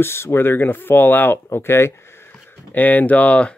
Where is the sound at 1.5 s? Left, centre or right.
Left.